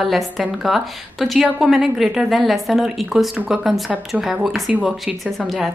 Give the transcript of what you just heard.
Less than का। तो जिया को मैंने greater than, less than और इक्वल्स टू का कंसेप्ट जो है वो इसी वर्कशीट से समझाया।